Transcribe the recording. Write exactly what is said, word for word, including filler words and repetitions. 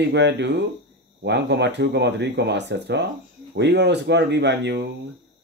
Equal to one, two, three, et cetera. We go to square root b by mu.